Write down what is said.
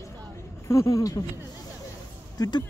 뚜뚝.